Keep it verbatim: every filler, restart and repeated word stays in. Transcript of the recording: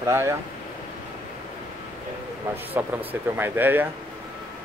Praia. Mas só para você ter uma ideia.